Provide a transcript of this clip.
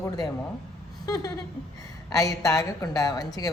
కూడదేమో అవి తాగకుండా మంచిగా.